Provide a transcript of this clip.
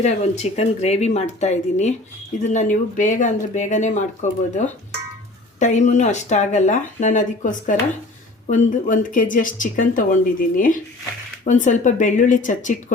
ಒಂದು chicken gravy ಮಾಡ್ತಾಯಿದ್ದೀನಿ. ಇದನ್ನು ನೀವು ಬೇಗ ಅಂದರೆ ಬೇಗನೆ ಮಾಡ್ಕೋಬೋದು, ಟೈಮೂ ಅಷ್ಟಾಗಲ್ಲ. ನಾನು ಅದಕ್ಕೋಸ್ಕರ 1 ಕೆಜಿಯಷ್ಟು ಚಿಕನ್ ತೊಗೊಂಡಿದ್ದೀನಿ. ಒಂದು ಸ್ವಲ್ಪ ಬೆಳ್ಳುಳ್ಳಿ ಚಚ್ಚಿಟ್ಕೊಂಡು.